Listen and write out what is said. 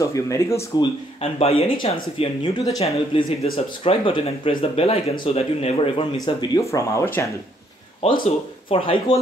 Of your medical school. And by any chance, if you are new to the channel, please hit the subscribe button and press the bell icon so that you never ever miss a video from our channel. Also, for high quality